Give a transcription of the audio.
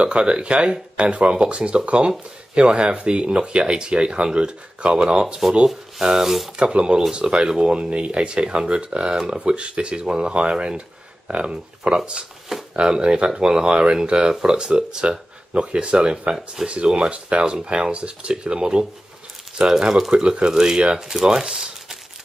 .co.uk and for unboxings.com. Here I have the Nokia 8800 Carbon Arts model. A couple of models available on the 8800, of which this is one of the higher end products, and in fact one of the higher end products that Nokia sell. In fact, this is almost £1,000, this particular model. So have a quick look at the device.